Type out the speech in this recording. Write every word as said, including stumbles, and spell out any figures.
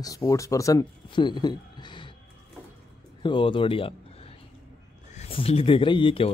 Sports person. बहुत बढ़िया। देख रहे ये क्या हो।